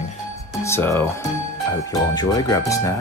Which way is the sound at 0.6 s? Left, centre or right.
Centre.